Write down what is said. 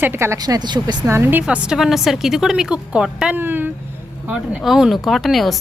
Set collection అయితే చూపిస్తున్నానండి. First one వచ్చేసరికి ఇది కూడా మీకు కాటన్. కాటన్. అవును, కాటనే.